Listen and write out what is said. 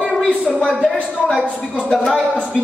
Reason why there is no light is because the light has been